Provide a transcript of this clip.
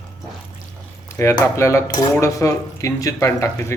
तर यात आपल्याला थोडंसं किंचित पाणी टाकायचं.